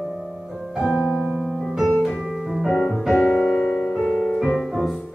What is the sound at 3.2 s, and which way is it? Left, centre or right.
Music, left.